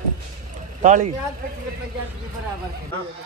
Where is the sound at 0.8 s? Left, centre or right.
Right.